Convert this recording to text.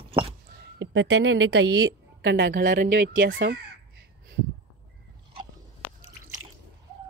ഇപ്പം തന്നെ എന്റെ കൈ കണ്ട കളറിന്റെ വ്യത്യാസം.